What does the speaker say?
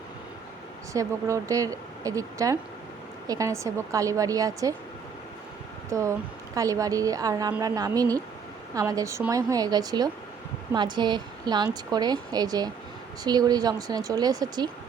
সেবক রোডের এদিকটা, এখানে সেবক কালীবাড়ি আছে। তো কালীবাড়ি আর আমরা নামিনি, আমাদের সময় হয়ে গেছিলো। মাঝে লাঞ্চ করে এই যে শিলিগুড়ি জংশনে চলে এসেছি।